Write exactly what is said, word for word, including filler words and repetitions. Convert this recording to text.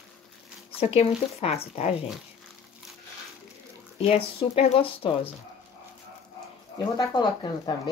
Isso aqui é muito fácil, tá, gente? E é super gostosa. Eu vou tá colocando também.